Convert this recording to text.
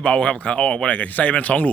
เบาครับ เขาเอาออกบ่ได้ก็สิใส่มันสองลูก